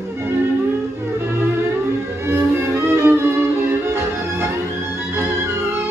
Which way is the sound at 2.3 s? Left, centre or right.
Right.